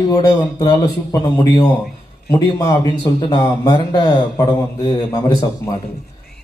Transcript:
ஒருத்தரால் shoot பண்ண முடியுமா அப்படின்னு சொல்லிட்டு நான் மிரண்ட படம் வந்து memories of murder.